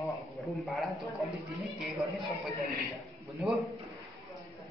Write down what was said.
Room भाडा त्यो कसले दिने, के गर्ने सबै गरिदिन्छ, बुझ्नुभयो?